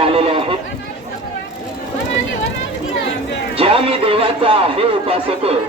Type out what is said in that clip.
आलेले आहेत. ज्या मी देवाचा आहे उपासक.